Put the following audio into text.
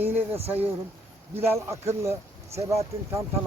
Yine de sayıyorum. Bilal Akıllı, Sebahattin Tantala.